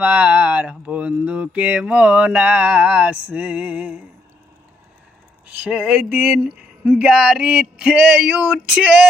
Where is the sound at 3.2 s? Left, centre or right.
Right.